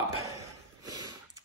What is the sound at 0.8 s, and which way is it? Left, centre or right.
Snort, centre.